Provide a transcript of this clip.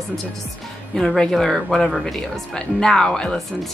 Listen to just, you know, regular whatever videos. But now I listen